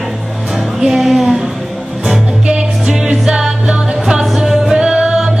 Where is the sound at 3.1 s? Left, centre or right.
Centre.